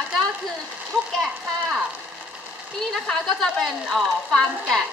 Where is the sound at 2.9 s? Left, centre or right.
Centre.